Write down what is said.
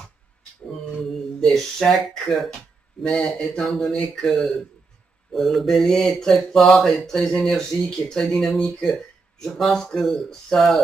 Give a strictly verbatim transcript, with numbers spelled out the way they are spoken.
d'échec, mais étant donné que le bélier est très fort et très énergique et très dynamique, je pense que ça.